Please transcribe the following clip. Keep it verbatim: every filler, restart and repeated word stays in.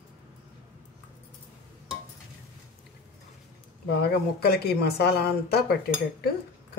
బాగా ముక్కలకి మసాలా అంతా పట్టేటట్టు.